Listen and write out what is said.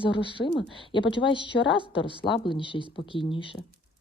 З грошима я почуваюся щораз то розслабленіше і спокійніше.